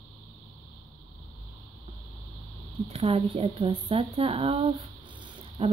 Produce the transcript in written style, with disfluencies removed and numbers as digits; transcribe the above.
Die trage ich etwas satter auf. Aber